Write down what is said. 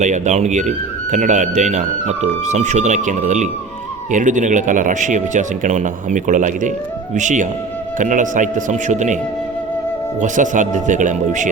ದಾವಣಗೆರೆ ಕನ್ನಡ ಅಧ್ಯಯನ ಮತ್ತು ಸಂಶೋಧನಾ ಕೇಂದ್ರದಲ್ಲಿ 2 ದಿನಗಳ ಕಾಲ ರಾಷ್ಟ್ರೀಯ ವಿಚಾರ ಸಂಕಿರಣವನ್ನು ಹಮ್ಮಿಕೊಳ್ಳಲಾಗಿದೆ. ವಿಷಯ ಕನ್ನಡ ಸಾಹಿತ್ಯ ಸಂಶೋಧನೆ ಹೊಸ ಸಾಧ್ಯತೆಗಳೆಂಬ ವಿಷಯ.